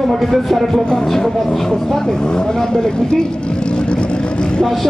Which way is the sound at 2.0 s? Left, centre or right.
Left.